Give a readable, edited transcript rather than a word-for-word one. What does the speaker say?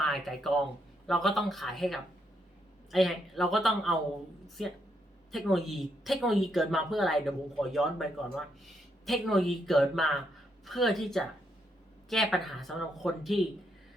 มายไก่กอง เราก็ต้องขายให้กับ ไอ้เราก็ต้องเอาเสีย เทคโนโลยี เทคโนโลยีเกิดมาเพื่ออะไรเดี๋ยวผมขอย้อนไปก่อนว่า เทคโนโลยีเกิดมาเพื่อที่จะ แก้ปัญหาสำหรับคนที่